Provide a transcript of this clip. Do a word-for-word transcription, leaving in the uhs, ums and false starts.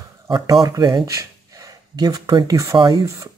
A torque wrench, give twenty-five.